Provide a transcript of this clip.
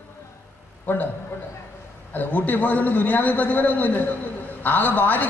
ഉണ്ടോ? അല്ല, ഊട്ടി പോയതുകൊണ്ട് ദുനിയാവി പ്രതിഫലമൊന്നുമില്ലല്ലോ. ആകെ ഭാര്യ.